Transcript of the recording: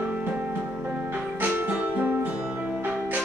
(no speech)